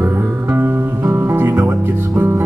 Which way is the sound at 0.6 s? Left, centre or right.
Right.